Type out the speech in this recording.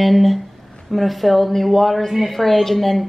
I'm gonna fill new waters in the fridge and then